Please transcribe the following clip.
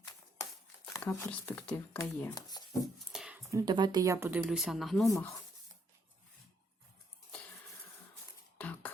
Така перспективка є. Ну, давайте я подивлюся на гномах. Так.